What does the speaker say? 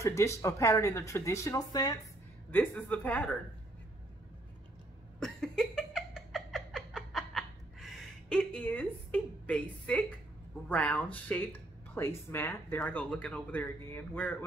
A pattern in the traditional sense. This is the pattern. It is a basic round shaped placemat. There I go looking over there again. Where